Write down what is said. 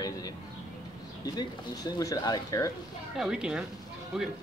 Crazy. You think we should add a carrot? Yeah, we can. We can.